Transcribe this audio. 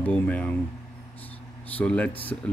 मैं आऊँ। So let's.